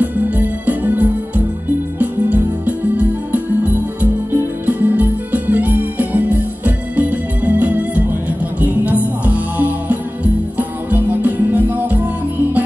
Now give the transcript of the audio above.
สวยก็จริงนะสาว ขาวแล้วก็จริงนะน้องแม่